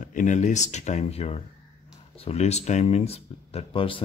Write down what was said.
In a least time here. So least time means that person.